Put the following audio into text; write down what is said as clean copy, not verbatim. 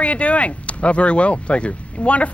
Are you doing? Very well, thank you. Wonderful.